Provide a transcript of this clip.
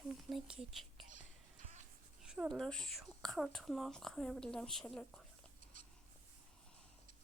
Ne giyecek? Şöyle şu kartona koyabildiğim şeyleri koyalım.